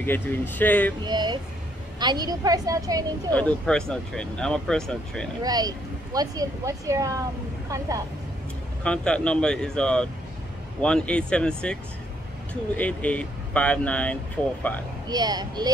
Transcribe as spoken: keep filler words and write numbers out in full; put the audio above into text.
Get you in shape. Yes. And you do personal training too? I do personal training. I'm a personal trainer. Right. What's your What's your um contact? Contact number is uh one eight seven six, two eight eight, five nine four five. Yeah.